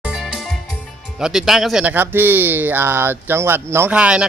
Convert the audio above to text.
เราติดตั้งกันเสร็จนะครับที่ จังหวัดหนองคายนะ